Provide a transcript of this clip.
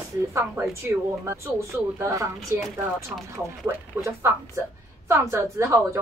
匙放回去我们住宿的房间的床头柜，我就放着，放着之后我就。